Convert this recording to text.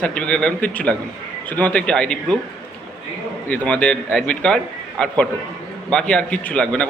Certificate লাগবে না, কিচ্ছু লাগবে না। শুধুমাত্র একটি আইডি প্রুফ, তোমাদের অ্যাডমিট কার্ড আর ফটো, বাকি আর কিচ্ছু লাগবে না।